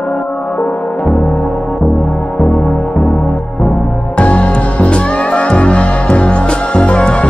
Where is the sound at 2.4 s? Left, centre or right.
Left.